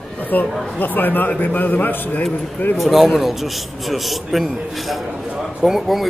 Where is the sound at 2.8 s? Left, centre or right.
Centre.